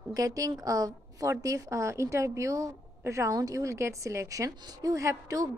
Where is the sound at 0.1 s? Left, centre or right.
Right.